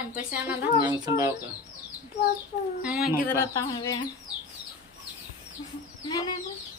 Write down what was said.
ᱯᱚᱭᱥᱟ ᱚᱱᱟ ᱫᱚ᱾ ᱵᱟᱝ ᱥᱟᱢᱵᱟᱣ ᱠᱟᱜᱼᱟ᱾ ᱟᱭᱢᱟ ᱜᱤᱫᱽᱨᱟᱹ ᱛᱟᱢ ᱜᱮ᱾ ᱱᱮ, ᱱᱮ, ᱱᱮ᱾